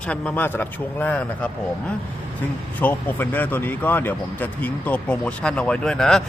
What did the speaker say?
มาก ๆสำหรับช่วงล่างนะครับผม ซึ่งโช้ค Profender ตัวนี้ก็เดี๋ยวผมจะทิ้งตัวโปรโมชั่นเอาไว้ด้วยนะ